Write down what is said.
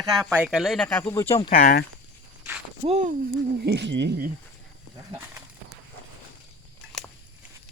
นะคะไปกันเลยนะคะ คุณผู้ชมค่ะ